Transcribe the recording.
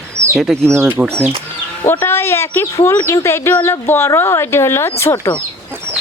এটা কিভাবে করছেন? ওটা ওই একই ফুল, কিন্তু এটি হলো বড়, ওইটি হলো ছোট।